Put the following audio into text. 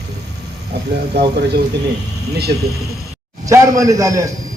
आपल्या गावकऱ्याच्या वतीने निषेध व्यक्त करतो. 4 महिने झाले असते.